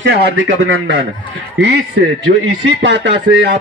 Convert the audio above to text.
से हार्दिक अभिनंदन। इसी पाता से आप।